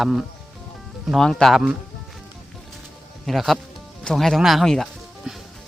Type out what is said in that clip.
ม น้องตาม นี่แหละครับทงให้ทงหน้าเขาอีกละ